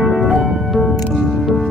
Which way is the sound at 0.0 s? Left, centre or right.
Centre.